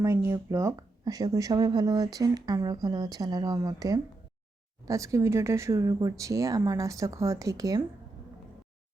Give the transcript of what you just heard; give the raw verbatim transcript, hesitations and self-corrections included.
My new blog. আশা করি সবাই ভালো আছেন, আমরা ভালো আছি আল্লাহর রহমতে। তো আজকে ভিডিওটা শুরু করছি আমার নাস্তা খাওয়া থেকে।